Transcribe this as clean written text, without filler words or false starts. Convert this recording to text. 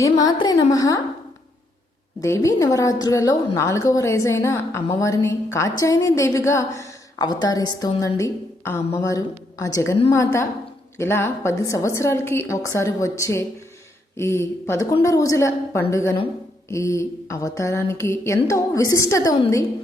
మాత్రే నమః. దేవీ నవరాత్రులలో నాలుగవ రోజైన అమ్మవారిని కాత్యాయని దేవిగా అవతరిస్తోందండి. ఆ అమ్మవారు, ఆ జగన్మాత ఇలా 10 సంవత్సరాలకి ఒకసారి వచ్చే ఈ 11 రోజుల పండుగను, ఈ అవతారానికి ఎంతో విశిష్టత ఉంది.